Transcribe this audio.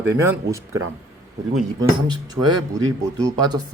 되면 50g, 그리고 2분 30초에 물이 모두 빠졌습니다.